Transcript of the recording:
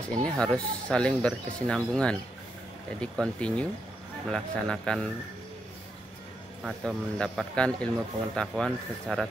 Ini harus saling berkesinambungan. Jadi continue melaksanakan atau mendapatkan ilmu pengetahuan secara.